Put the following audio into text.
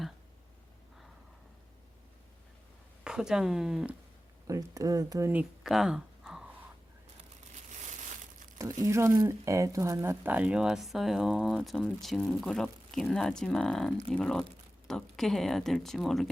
포장을 뜯으니까 또 이런 애도 하나 딸려왔어요. 좀 징그럽긴 하지만 이걸 어떻게 해야 될지 모르겠.